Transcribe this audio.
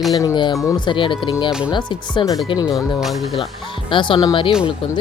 இல்லை நீங்கள் 3 சாரியாக எடுக்கிறீங்க அப்படின்னா 600க்கு நீங்கள் வந்து வாங்கிக்கலாம். நான் சொன்ன மாதிரி உங்களுக்கு வந்து.